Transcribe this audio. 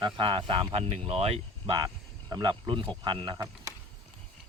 ราคา 3,100 บาทสำหรับรุ่น 6,000 นะครับ